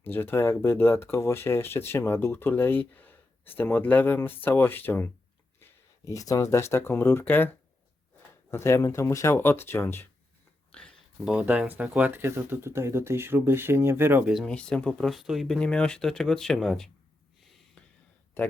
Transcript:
Że to jakby dodatkowo się jeszcze trzyma dół tulei z tym odlewem, z całością. I chcąc dać taką rurkę, no to ja bym to musiał odciąć. Bo dając nakładkę, to tutaj do tej śruby się nie wyrobię z miejscem po prostu i by nie miało się do czego trzymać. Tak.